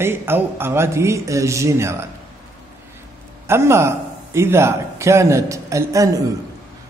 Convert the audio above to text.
أو ال radier général. أما إذا كانت ال NE.